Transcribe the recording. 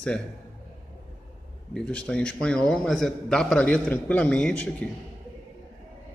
Observe. O livro está em espanhol, mas dá para ler tranquilamente aqui.